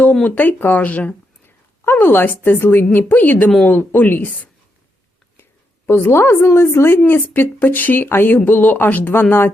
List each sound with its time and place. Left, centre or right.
0.0 s speech: centre
1.8 s speech: left
5.4 s a woman's voice: left